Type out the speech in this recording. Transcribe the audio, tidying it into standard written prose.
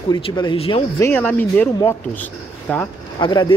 Curitiba da região, venha na Mineiro Motos, tá? Agradeço.